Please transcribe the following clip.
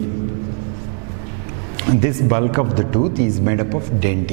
This bulk of the tooth is made up of dentine.